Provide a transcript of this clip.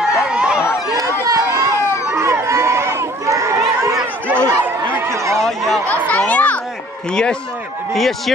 You can all yell, Can you guys cheer?